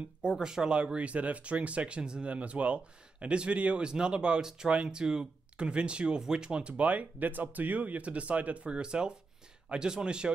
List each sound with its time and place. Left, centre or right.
0.3 s speech: centre; by 3.8 s right
3.8 s speech: right
6.8 s speech: right